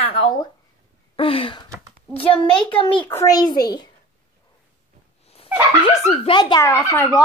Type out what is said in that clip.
Jamaica me crazy. You just read that off my wall.